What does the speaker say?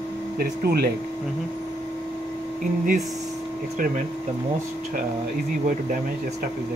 There is two leg. In this experiment, the most easy way to damage a stuff is